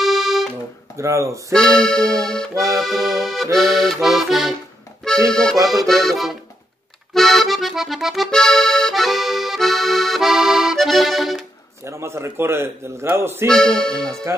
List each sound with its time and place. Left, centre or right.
0.0 s music: centre
0.9 s a man's voice: right
1.5 s accordion: centre
11.8 s a man's voice: right
13.5 s speech: centre